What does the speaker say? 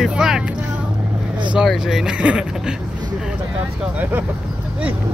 Fuck! Sorry, Jane.